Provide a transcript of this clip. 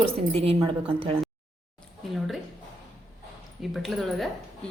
ತೋರಿಸ್ತೀನಿ ಇದನ್ನ ಏನು ಮಾಡ್ಬೇಕು ಅಂತ ಹೇಳ. ಇಲ್ಲಿ ನೋಡ್ರಿ, ಈ ಬಟ್ಲದೊಳಗೆ.